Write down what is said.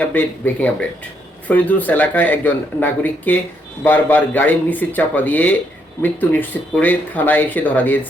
Update, breaking update. Faridus এলাকায় একজন নাগরিককে বারবার গাড়ির নিচে চাপা দিয়ে মৃত্যু নিশ্চিত করে থানায় এসে ধরা দিয়েছে।